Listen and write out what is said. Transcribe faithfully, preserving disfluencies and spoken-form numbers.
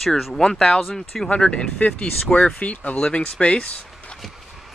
Here's one thousand two hundred fifty square feet of living space.